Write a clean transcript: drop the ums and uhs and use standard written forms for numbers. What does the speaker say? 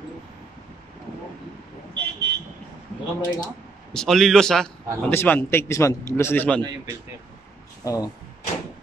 It's only loose, ah. On this one, take this one. Loose this one. Yung filter. Oo.